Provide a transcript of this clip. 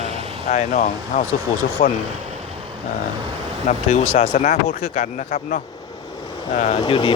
อ้ายน้องเฮาสุผู้สุคน นับถือศาสนาพุทธคือกันนะครับเนาะ อยู่ดี